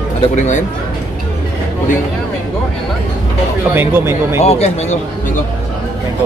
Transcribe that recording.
Ada puding lain? Puding mango enak. Oh, mango, mango, mango. Oh, oke, mango, mango. Mango.